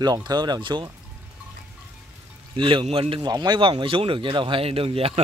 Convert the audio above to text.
Lòn thơ đầu xuống. Lượng mình vòng mấy vòng mới xuống được chứ đâu phải đơn giản.